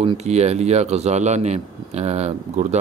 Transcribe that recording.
उनकी अहलिया गज़ाला ने गुर्दा।